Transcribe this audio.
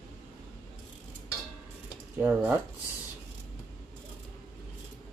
Carrots.